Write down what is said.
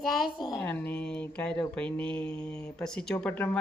અને કાયરવભાઈને પછી ચોપટ રમવા.